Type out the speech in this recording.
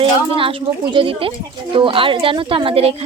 একদিন আসবো পুজো দিতে। তো আর জানো তো আমাদের এখানে।